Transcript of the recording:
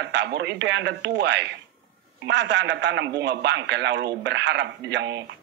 Tabur itu yang Anda tuai. Masa Anda tanam bunga bangkai lalu berharap yang